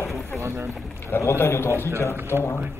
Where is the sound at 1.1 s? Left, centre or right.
Left.